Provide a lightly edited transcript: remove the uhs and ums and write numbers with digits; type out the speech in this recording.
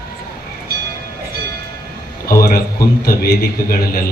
ಅವರ ಕುಂತ ವೇದಿಕೆಗಳಲ್ಲೆಲ್ಲ.